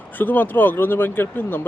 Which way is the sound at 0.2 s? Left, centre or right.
Left.